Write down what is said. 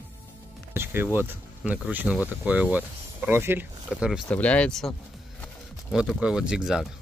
И вот накручен вот такой вот профиль, который вставляется вот такой вот зигзаг.